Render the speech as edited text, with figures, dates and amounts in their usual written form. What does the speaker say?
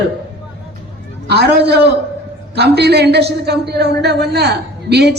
ఆ రోజు కమిటీలో, ఇండస్ట్రియల్ కమిటీలో ఉండడం వల్ల బిహెచ్.